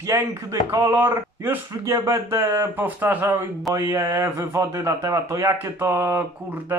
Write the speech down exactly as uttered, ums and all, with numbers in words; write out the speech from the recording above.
Piękny kolor. Już nie będę powtarzał moje wywody na temat to, jakie to kurde.